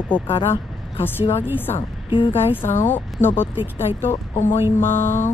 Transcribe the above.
ここから柏木山、龍外山を登っていきたいと思いま